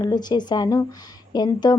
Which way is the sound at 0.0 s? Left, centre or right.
Centre.